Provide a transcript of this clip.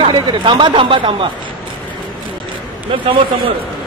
इकडे इकडे, थांबा थांबा थांबा. मॅम, समोर समोर.